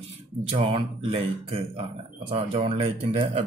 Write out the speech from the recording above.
John ലേക്ക് ആണ്. അപ്പോൾ John ലേക്കിന്റെ